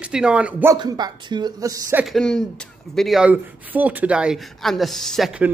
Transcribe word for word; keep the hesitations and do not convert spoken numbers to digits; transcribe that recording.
sixty-nine. Welcome back to the second video for today and the second.